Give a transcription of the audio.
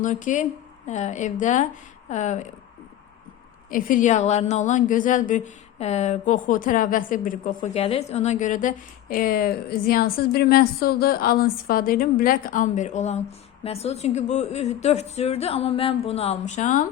Ki, evdə efir yağlarına olan gözəl bir qoxu, təravətli bir qoxu gəlir. Ona görə də ziyansız bir məhsuldur. Alın, istifadə edin. Black Amber olan məhsul. Çünki bu 4 cürdür, amma mən bunu almışam.